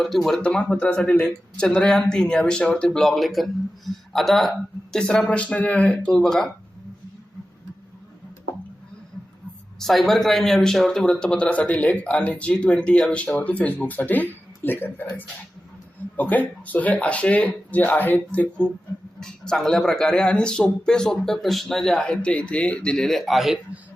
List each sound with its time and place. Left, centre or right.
0.3 s speech: centre
9.7 s speech: centre; by 15.1 s left
16.1 s speech: centre
19.2 s speech: centre